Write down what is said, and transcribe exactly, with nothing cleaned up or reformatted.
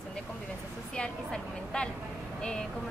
De convivencia social y salud mental. Eh, como